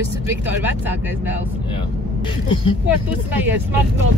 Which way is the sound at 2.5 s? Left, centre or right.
Centre.